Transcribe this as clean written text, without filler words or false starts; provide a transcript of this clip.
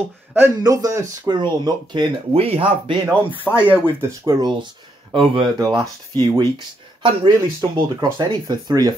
Another squirrel nutkin. We have been on fire with the squirrels over the last few weeks. Hadn't really stumbled across any for 3 or